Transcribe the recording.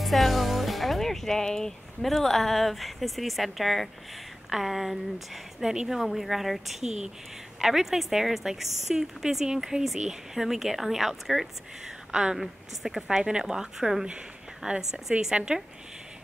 So earlier today, middle of the city center, and then even when we were at our tea, every place there is like super busy and crazy. And then we get on the outskirts, just like a 5-minute walk from the city center.